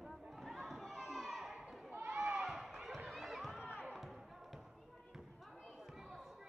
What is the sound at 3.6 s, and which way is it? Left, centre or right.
Music, left.